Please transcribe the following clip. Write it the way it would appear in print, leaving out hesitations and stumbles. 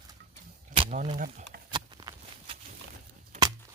ครับ หน่อหนึ่งครับ